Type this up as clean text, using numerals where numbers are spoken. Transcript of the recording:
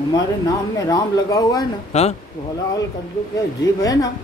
हमारे नाम में राम लगा हुआ है ना, हाँ? तो हलाहल कर दो क्या जीभ है ना।